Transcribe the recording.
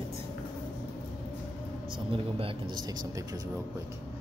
So I'm gonna go back and just take some pictures real quick.